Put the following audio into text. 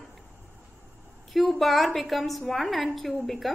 Q bar becomes 1 and Q becomes